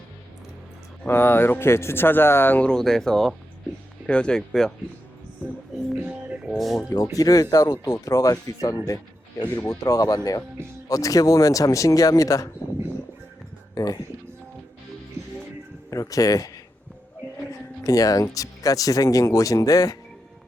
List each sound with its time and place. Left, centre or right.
1.0 s speech: left
2.6 s speech: centre
6.0 s music: centre
6.5 s speech: centre
7.2 s speech: left
7.5 s speech: left
9.6 s speech: left
13.7 s speech: left
15.9 s speech: left
17.8 s speech: left